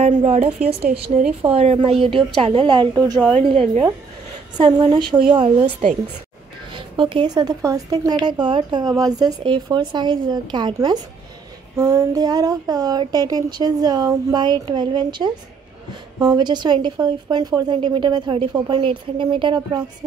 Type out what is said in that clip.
And brought a few stationery for my YouTube channel and to draw in general. So I'm gonna show you all those things. Okay, so the first thing that I got was this A4 size canvas. They are of 10 inches by 12 inches, which is 25.4 centimeter by 34.8 centimeter approximately.